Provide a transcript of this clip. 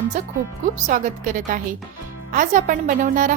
खूप खूप स्वागत करत आहे. आज आपण बनवणार